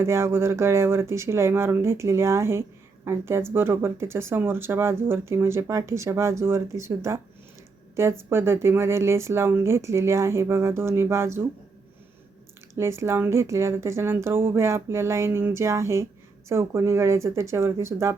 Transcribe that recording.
अगोदर गळ्यावरती शिलाई मारून घेतलेली आहे आणि त्याचबरोबर त्याच्या समोरच्या बाजूवरती म्हणजे पाठीच्या बाजूवरती सुद्धा त्याच पद्धतीमध्ये लेस लावून घेतलेली आहे. बघा, दोन्ही बाजू लेस लावून घेतलेली आहे. आता त्याच्यानंतर उभ्या आपल्या लाईनिंग जे आहे चौकोनी गळ्याचं त्याच्यावरती सुद्धा.